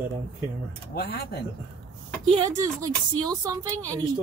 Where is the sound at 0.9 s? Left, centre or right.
Left.